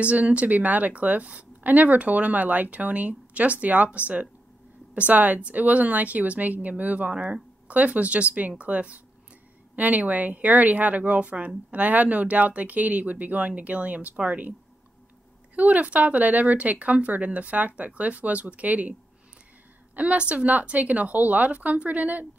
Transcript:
Reason to be mad at Cliff. I never told him I liked Tony. Just the opposite. Besides, it wasn't like he was making a move on her. Cliff was just being Cliff. And anyway, he already had a girlfriend, and I had no doubt that Katie would be going to Gilliam's party. Who would have thought that I'd ever take comfort in the fact that Cliff was with Katie? I must have not taken a whole lot of comfort in it.